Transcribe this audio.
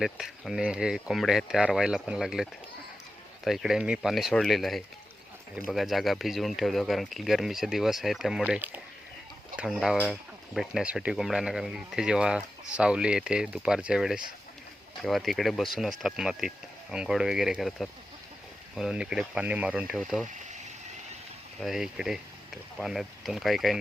आणि हे कोंबडे आहेत ते आरवायला पण लागलेत. आता इकडे मी पाणी सोडलेलं आहे. हे बघा, जागा भिजवून ठेवतो, कारण की गरमीचे दिवस आहे, त्यामुळे थंडावा भेटण्यासाठी कोंबड्यांना, कारण की इथे जेव्हा सावली येते दुपारच्या वेळेस तेव्हा तिकडे बसून असतात मातीत, अंघोळ वगैरे करतात, म्हणून इकडे पाणी मारून ठेवतो. तर हे इकडे पाण्यातून काही काही.